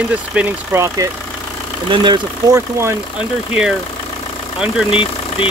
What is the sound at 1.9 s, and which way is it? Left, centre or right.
Speech, right.